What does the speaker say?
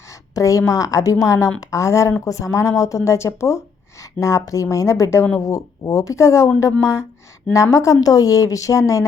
ప్రేమ, అభిమానం ఆదరణకు సమానమవుతుందా చెప్పు? నా ప్రియమైన బిడ్డవు నువ్వు. ఓపికగా ఉండమ్మా. నమ్మకంతో ఏ విషయాన్నైనా.